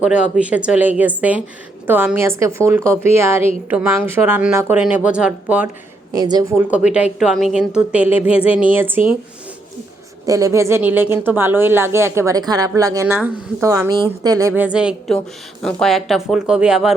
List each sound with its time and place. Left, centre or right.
0.0 s a woman's voice: centre
6.1 s a woman's voice: centre
8.3 s a sound: left
8.7 s a woman's voice: centre
10.2 s a woman's voice: centre